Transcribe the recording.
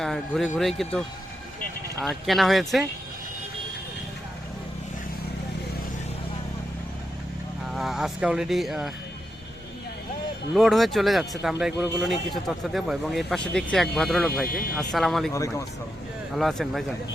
ঘুরে ঘুরেই কিন্তু কেনা হয়েছে। আজকে অলরেডি লোড হয়ে চলে যাচ্ছে। তো আমরা এই গরুগুলো নিয়ে কিছু তথ্য দেবো এবং এই পাশে দেখছি এক ভদ্রলোক ভাইকে। আসসালামু আলাইকুম ভাই। ভালো আছেন ভাইজান?